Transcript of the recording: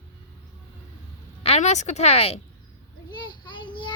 আর মাছ কোথায়?